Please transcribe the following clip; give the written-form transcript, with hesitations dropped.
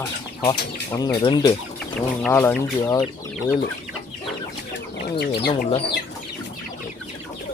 1 2 3 4 5 6 7. என்ன முடியல.